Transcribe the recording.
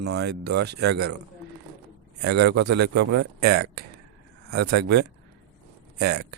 9 10 11, 11 কত লিখবো আমরা? 1, হাতে থাকবে 1।